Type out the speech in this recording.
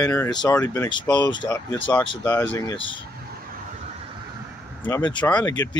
It's already been exposed. It's oxidizing. I've been trying to get people.